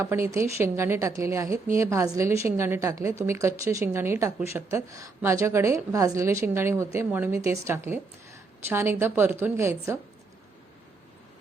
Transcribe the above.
आपण इथे शेंगदाणे टाकलेले आहेत. मी हे भाजलेले शेंगदाणे टाकले, तुम्ही कच्चे शेंगदाणेही टाकू शकतात. माझ्याकडे भाजलेले शेंगदाणे होते म्हणून मी तेच टाकले. छान एकदा परतून घ्यायचं.